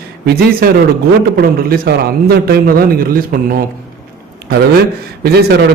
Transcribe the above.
விஜய் சாரோட கோட்டு படம் ரிலீஸ் ஆகிற அந்த டைமில் தான் நீங்கள் ரிலீஸ் பண்ணணும். அதாவது விஜய் சாரோட.